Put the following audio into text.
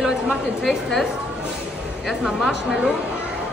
Leute, macht den Taste-Test. Erstmal Marshmallow.